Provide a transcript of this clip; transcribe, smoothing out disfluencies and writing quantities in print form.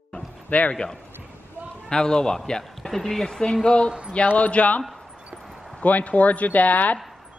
There we go. Have a little walk, yeah. To do your single yellow jump, going towards your dad.